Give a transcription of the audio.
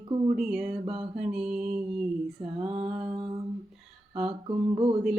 கூடிய பாகனே ஈசா. ஆக்கும் போதில.